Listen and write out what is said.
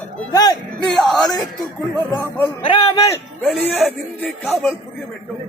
நீ ஆலயத்திற்குள் வராமல் வெளியே நின்று காவல் புரிய வேண்டும்.